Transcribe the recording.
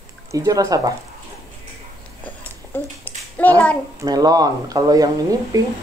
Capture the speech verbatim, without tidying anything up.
Hijau rasa apa? Melon. Hah? Melon. Kalau yang ini pink.